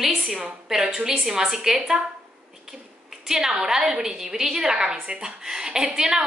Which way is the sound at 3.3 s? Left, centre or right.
Centre.